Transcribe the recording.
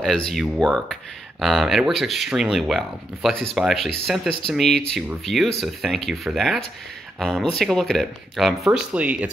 As you work. And it works extremely well. FlexiSpot actually sent this to me to review, so thank you for that. Let's take a look at it. Firstly, it's